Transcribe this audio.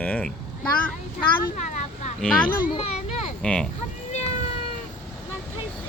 난 잠깐만 아빠. 응. 나는 뭐 원래는 응. 한 명만 탈 수.